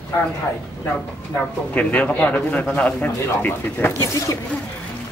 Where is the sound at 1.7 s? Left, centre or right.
Centre.